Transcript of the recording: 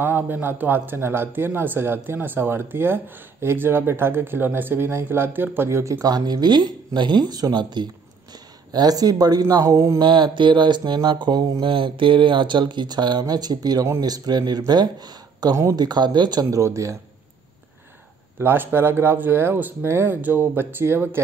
हमें ना तो हाथ से नहलाती है, ना सजाती है, ना संवारती है, एक जगह बैठा के खिलौने से भी नहीं खिलाती और परियों की कहानी भी नहीं सुनाती। ऐसी बड़ी ना होऊं मैं, तेरा स्नेह ना खोऊं मैं, तेरे आंचल की छाया में छिपी रहूं निष्प्रय निर्भय, कहूँ दिखा दे चंद्रोदय। लास्ट पैराग्राफ जो है उसमें जो बच्ची है वह कह